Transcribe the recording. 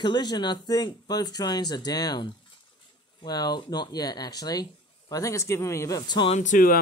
Collision, I think both trains are down. Well, not yet, actually. But I think it's giving me a bit of time to